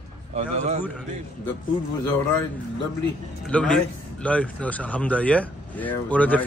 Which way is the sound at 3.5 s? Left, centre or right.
Centre.